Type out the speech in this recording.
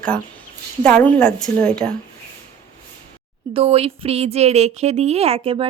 দারুণ লাগছিল এটা। দই ফ্রিজে রেখে দিয়ে একেবারে।